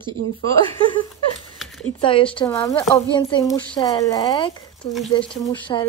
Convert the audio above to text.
Info. I co jeszcze mamy? O, więcej muszelek. Tu widzę jeszcze muszelki.